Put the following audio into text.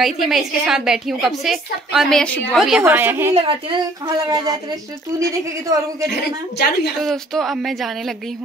गई थी, मैं इसके साथ बैठी हूँ कब से, और मेरा शुभा भी यहाँ आया है। लगाती है ना, कहाँ लगाया जाता है, तू नहीं देखेगी तो और को क्या देखना। तो दोस्तों अब मैं जाने लग गई हूँ।